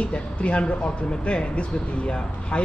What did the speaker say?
That 300 odd kilometer, and this with the higher.